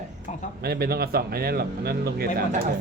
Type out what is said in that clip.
สอง top ไม่จำเป็นต้องเอาสองไอ้นั่นหรอกอันนั้นลงเกรดสามได้เลย